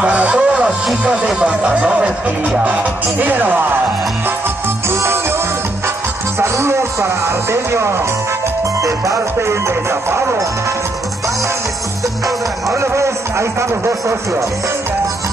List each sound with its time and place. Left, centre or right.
0.0 s music: right
1.0 s speech: centre; by 3.6 s right
4.8 s music: right
6.4 s speech: right
8.8 s speech: right
12.7 s speech: right